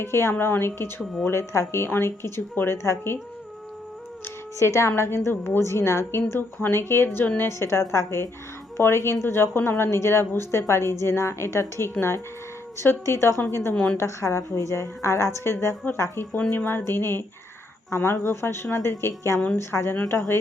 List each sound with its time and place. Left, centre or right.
0.0 s a woman's voice: left
4.6 s a woman's voice: left